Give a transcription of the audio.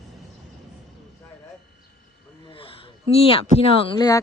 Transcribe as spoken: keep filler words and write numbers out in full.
เงียบพี่น้องเรือ